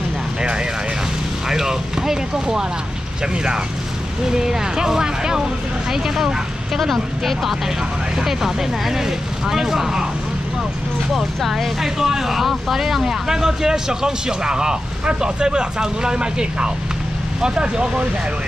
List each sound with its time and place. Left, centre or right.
1.5 s vehicle: centre
4.3 s speech: centre
6.8 s speech: centre
8.2 s speech: centre
11.1 s speech: centre; by 18.0 s right